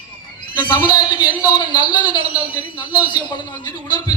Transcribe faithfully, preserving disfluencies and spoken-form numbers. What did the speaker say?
இந்த சமுதாயத்துக்கு எந்த ஒரு நல்லது நடந்தாலும் சரி, நல்ல விஷயம் பண்ணாலும் சரி, உடற்பயிற்சி.